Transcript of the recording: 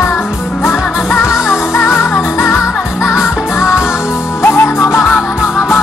Na na na na na na na na na na na.